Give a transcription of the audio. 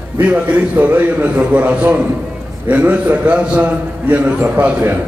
Viva Cristo Rey en nuestro corazón, en nuestra casa y en nuestra patria.